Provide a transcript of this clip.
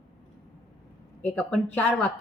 एक आपण चार वाक्य.